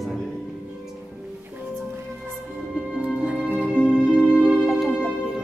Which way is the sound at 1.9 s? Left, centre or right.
Right.